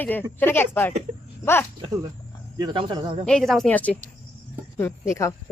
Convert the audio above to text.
এই যে সে নাকি এক্সপার্ট। বাহ, এই যে চামচ নিয়ে আসছি। দেখাও।